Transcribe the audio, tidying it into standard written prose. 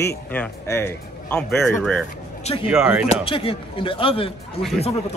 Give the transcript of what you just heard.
Meat? Yeah. Hey, I'm very rare. Chicken. You already know. Chicken in the oven. It was something about the